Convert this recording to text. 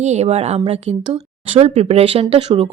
এবার আমরা কিন্তু আসল প্রিপারেশনটা শুরু।